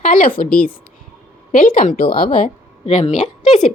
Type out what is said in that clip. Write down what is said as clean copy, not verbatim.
Hello foodies, welcome to our Ramya recipe.